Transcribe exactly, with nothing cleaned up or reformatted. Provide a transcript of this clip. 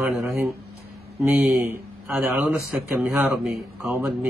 Rahim. Me ಅದ ಅಳುನಸ್ಸಕ್ಕೆ ಮಿಹಾರು me ಕೌಮದ್.